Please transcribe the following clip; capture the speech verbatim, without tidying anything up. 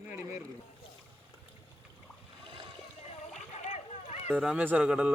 ராமேஸ்வர கடலில்.